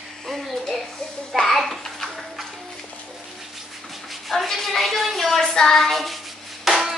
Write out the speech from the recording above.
I need this. This is bad. Can I do on your side?